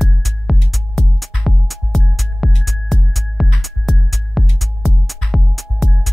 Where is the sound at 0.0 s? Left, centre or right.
Centre.